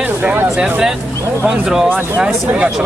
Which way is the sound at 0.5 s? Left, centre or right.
Right.